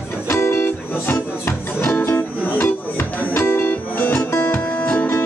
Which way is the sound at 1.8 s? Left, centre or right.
Left.